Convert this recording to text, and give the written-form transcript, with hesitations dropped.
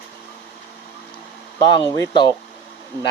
ต้องวิตก